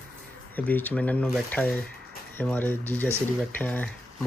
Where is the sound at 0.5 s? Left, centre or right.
Centre.